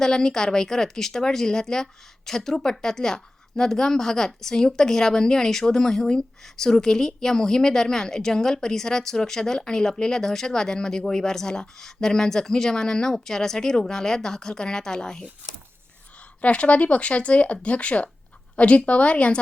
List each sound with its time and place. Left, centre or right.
0.0 s speech: centre
16.4 s speech: left